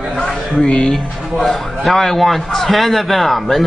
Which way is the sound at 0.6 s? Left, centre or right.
Centre.